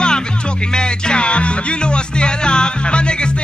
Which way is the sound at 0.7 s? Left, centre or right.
Left.